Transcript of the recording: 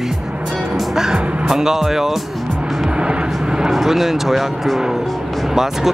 반가워요. 뿌는 저희 학교 마스코트.